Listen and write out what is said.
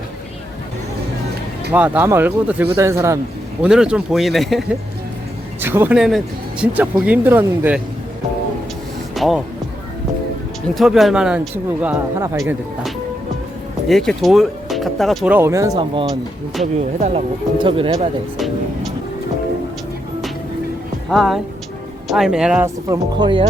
와, 남 얼굴도 들고 다니는 사람 오늘은 좀 보이네. 저번에는 진짜 보기 힘들었는데. 인터뷰할 만한 친구가 하나 발견됐다. 이렇게 갔다가 돌아오면서 한번 인터뷰 해달라고 인터뷰를 해봐야 되겠어요. Hi, I'm Eras from Korea.